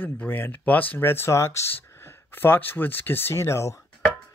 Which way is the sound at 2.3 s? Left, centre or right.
Left.